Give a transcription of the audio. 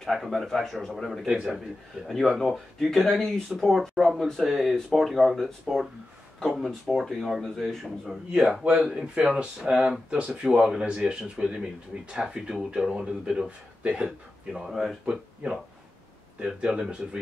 Tackle manufacturers or whatever the case may be. Yeah. And you have no. Do you get any support from, we'll say, government sporting organisations? Or? Yeah, well, in fairness, there's a few organisations where, I mean, TAFI do their own little bit of, they help, you know, right. But, you know, they're limited.